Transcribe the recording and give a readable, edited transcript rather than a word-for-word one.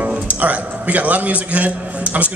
All right, we got a lot of music ahead. I'm just gonna